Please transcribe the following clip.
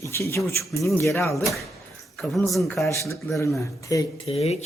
2-2,5 milim geri aldık. Kapımızın karşılıklarını tek tek.